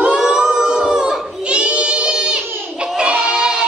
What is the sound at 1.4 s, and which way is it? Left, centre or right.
Child singing, right.